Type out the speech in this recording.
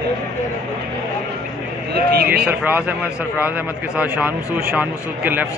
ये सरफराज अहमद, सरफराज अहमद के साथ शान मसूद, शान मसूद के लेफ्ट।